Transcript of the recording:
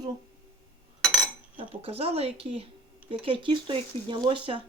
Я показала, яке тісто, як піднялося.